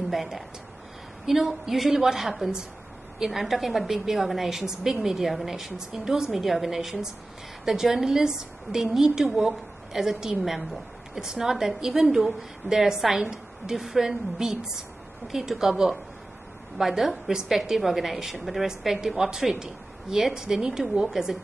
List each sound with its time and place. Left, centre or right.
0.1 s a woman's voice: centre
20.8 s a woman's voice: right
21.1 s a woman's voice: centre